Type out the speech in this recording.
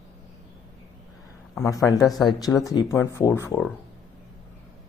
আমার ফাইলটার সাইজ ছিল 3.44।